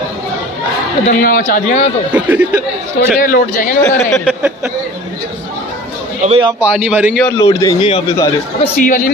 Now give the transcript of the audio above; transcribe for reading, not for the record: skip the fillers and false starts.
दंगा मचा दिया ना तो थोड़ी देर लौट जाएंगे ना। अबे यहाँ पानी भरेंगे और लौट जाएंगे यहाँ पे सारे। अबे सी वाली।